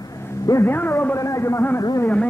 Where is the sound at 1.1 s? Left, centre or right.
Left.